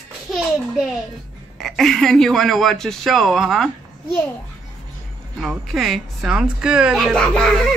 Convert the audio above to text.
Kid Day. And you want to watch a show, huh? Yeah. Okay, sounds good, little fella.